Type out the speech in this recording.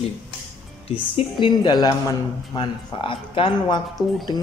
Disiplin dalam memanfaatkan waktu.